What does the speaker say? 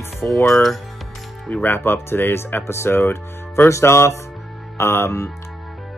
Before we wrap up today's episode. First off,